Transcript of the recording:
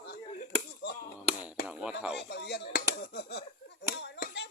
งัวแม่พี่น้อง งัวเฒ่า